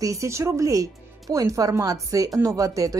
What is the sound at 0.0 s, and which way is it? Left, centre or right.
Speech, right.